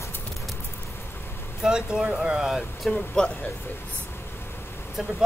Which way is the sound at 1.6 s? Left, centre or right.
Centre.